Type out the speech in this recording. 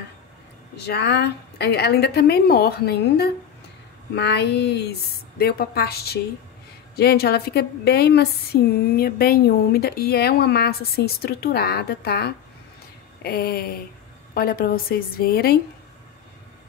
Já, ela ainda tá meio morna ainda, mas deu pra partir. Gente, ela fica bem macinha, bem úmida e é uma massa, assim, estruturada, tá? Olha pra vocês verem.